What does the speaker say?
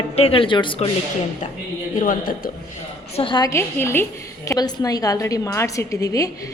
ಬಟ್ಟೆಗಳು ಜೋಡಿಸ್ಕೊಳ್ಳಿಕ್ಕೆ ಅಂತ ಇರುವಂಥದ್ದು. ಸೊ ಹಾಗೆ ಇಲ್ಲಿ ಕೇಬಲ್ಸ್ನ ಈಗ ಆಲ್ರೆಡಿ ಮಾಡಿಸಿಟ್ಟಿದ್ದೀವಿ.